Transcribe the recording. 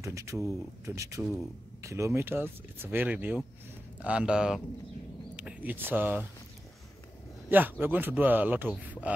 22 kilometers. It's very new, and it's yeah, we're going to do a lot of